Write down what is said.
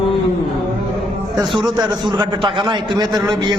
তার চুলও তার চুল কাটবে টাকা নাই, তুমি এত বিয়ে।